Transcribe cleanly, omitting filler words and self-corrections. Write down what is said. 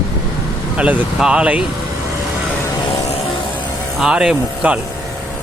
அல்லது காலை 6:45.